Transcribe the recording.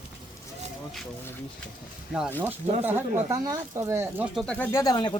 না, নষ্ট থাকার কথা না, তবে নষ্ট থাকলে দিয়ে দেবেন।